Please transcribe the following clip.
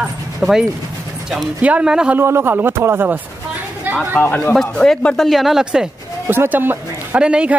तो भाई यार मैं ना हलवा हलवा खा लूँगा थोड़ा सा बस। हाँ, खाओ हलवा। बस एक बर्तन लिया ना अलग से, उसमें चम्मच। अरे नहीं खाया।